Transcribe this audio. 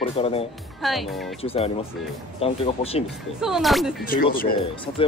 これからね、はい、抽選あります。ダンクが欲しいんですって。そうなんです。ということで、撮影。